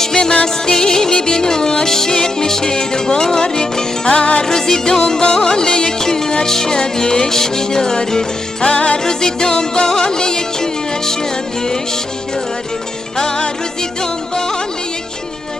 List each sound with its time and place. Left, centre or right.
0.0 s music: centre
4.4 s music: centre
8.7 s music: left
9.0 s music: centre